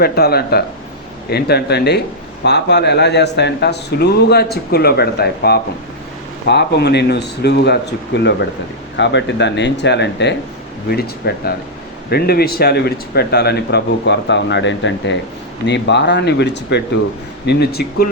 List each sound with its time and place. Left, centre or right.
0.0 s speech: left